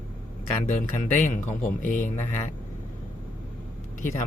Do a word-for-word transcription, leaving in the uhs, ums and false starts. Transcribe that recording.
การเดินคันเร่งของผมเองนะฮะ ที่ทำ